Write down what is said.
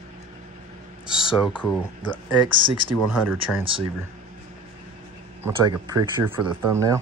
So cool. The X6100 transceiver. I'm gonna take a picture for the thumbnail.